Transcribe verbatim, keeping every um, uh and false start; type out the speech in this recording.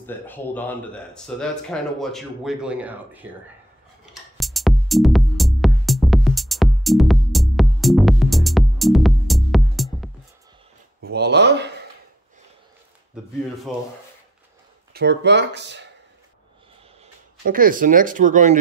That hold on to that. So that's kind of what you're wiggling out here. Voila, the beautiful torque box. Okay, so next we're going to